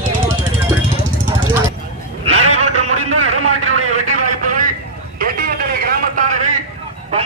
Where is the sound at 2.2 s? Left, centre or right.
Right.